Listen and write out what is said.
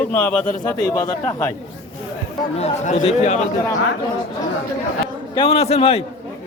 নয়া বাজারের সাথে এই বাজারটা হাই। তো দেখি আরো। কেমন আছেন ভাই?